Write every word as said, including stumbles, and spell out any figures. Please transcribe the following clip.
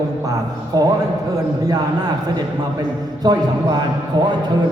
มปาก ขออัญเชิญพญานาคเสด็จมาเป็นสร้อยสังวานขออัญเชิญ